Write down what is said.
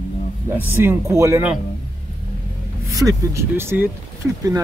The sinkhole, you know. Flip it, you see it? Flipping.